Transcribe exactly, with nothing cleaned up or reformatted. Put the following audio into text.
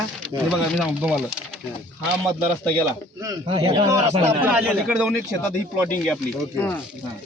हे बघा, मी सांगतो तुम्हाला, हा मधला रस्ता गेला, तिकडे जाऊन एक शेतात ही प्लॉटिंग आहे आपली. हा.